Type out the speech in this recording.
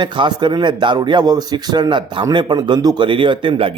ખાસ કરીને દારૂડિયા હવે શિક્ષણના ધામને પણ ગંદુ કરી રહ્યા તેમ લાગી.